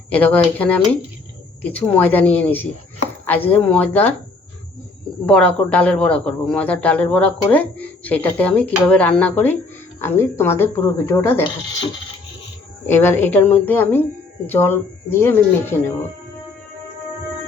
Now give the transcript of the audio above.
এ দেখো, এখানে আমি কিছু ময়দা নিয়ে নিয়েছি। আজকে ময়দার বড়া, ডালের বড়া করব। ময়দার ডালের বড়া করে সেটাকে আমি কিভাবে রান্না করি আমি তোমাদের পুরো ভিডিওটা দেখাচ্ছি। এবার এটার মধ্যে আমি জল দিয়ে আমি মেখে নেব।